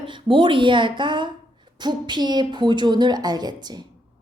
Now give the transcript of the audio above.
뭘 이해할까? 부피의 보존을 알겠지.